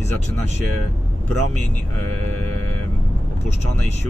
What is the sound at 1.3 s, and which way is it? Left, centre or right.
Speech, right.